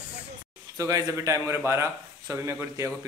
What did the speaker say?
So guys अभी time हो रहा है 12। सो अभी मैं को रितिका को।